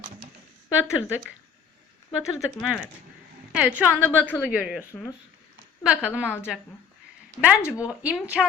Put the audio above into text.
Batırdık. Batırdık mı? Evet. Evet, şu anda batılı görüyorsunuz. Bakalım alacak mı? Bence bu imkan.